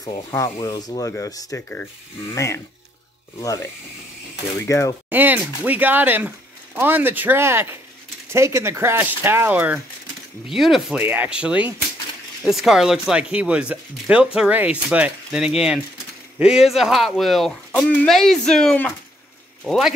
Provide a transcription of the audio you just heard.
Full Hot Wheels logo sticker. Man, love it. Here we go. And we got him on the track, taking the Crash Tower beautifully, actually. This car looks like he was built to race, but then again, he is a Hot Wheel. Amazoom! Like